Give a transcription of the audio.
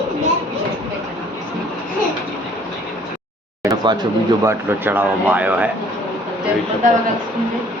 પાછો બીજો બાટલો ચડાવવામાં આવ્યો હે. જોઈ શકો છો.